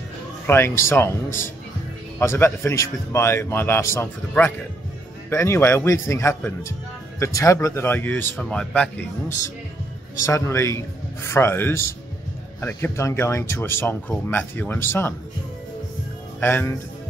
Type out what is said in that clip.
Playing songs. I was about to finish with my last song for the bracket. But anyway, a weird thing happened. The tablet that I use for my backings suddenly froze, and it kept on going to a song called Matthew and Son. And